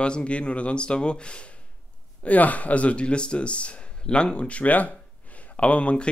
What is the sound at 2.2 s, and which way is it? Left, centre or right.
A man's voice, left.